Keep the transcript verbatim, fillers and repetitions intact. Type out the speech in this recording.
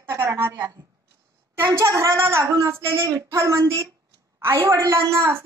करणारे आहे. त्यांच्या घराला लागून असलेले विठ्ठल मंदिर, आई वडिलांना.